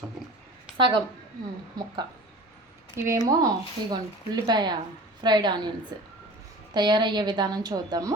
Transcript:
సగం ముక్క. ఇవేమో ఇగోండి ఉల్లిపాయ ఫ్రైడ్ ఆనియన్స్. తయారయ్యే విధానం చూద్దాము.